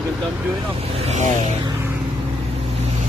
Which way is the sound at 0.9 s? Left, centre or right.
Right.